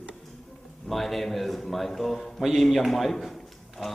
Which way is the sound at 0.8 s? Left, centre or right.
Centre.